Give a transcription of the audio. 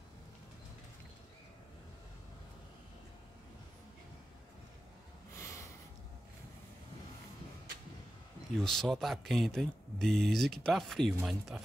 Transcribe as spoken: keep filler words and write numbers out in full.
E o sol tá quente, hein? Dizem que tá frio, mas não tá.